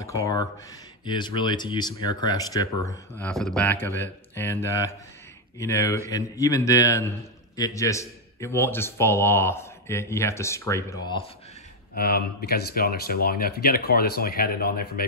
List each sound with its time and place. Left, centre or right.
0.0 s speech: centre
11.9 s speech: left